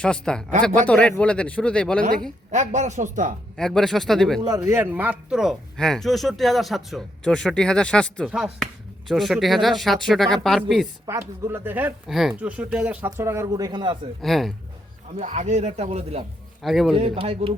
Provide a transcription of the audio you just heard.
সস্তা। আচ্ছা, কত রেট বলে দেন শুরুতেই, বলেন দেখি। একবারে সস্তা। একবারে সস্তা দিবেন। রেট মাত্র 64,700। 64,700। 64,700 টাকা per piece. Per piece গুলো দেখেন। 64,700 টাকার গরু এখানে আছে। আমি আগে রেটটা বলে দিলাম। আগে বলে দিলাম। ভাই গরু।